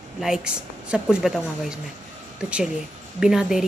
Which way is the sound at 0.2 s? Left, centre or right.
Centre.